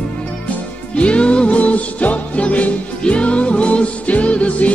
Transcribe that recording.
You who stop the wind, you who still the sea.